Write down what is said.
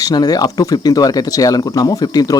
అనేది up to 15th వరకు అయితే చేయాలనుకుంటున్నాము. 15th.